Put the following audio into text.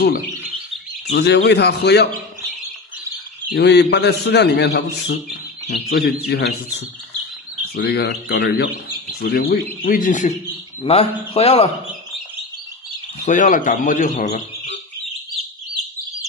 了，直接喂它喝药，因为拌在饲料里面它不吃，这些鸡还是吃，直接给它搞点药，直接喂进去。来，喝药了，喝药了，感冒就好了。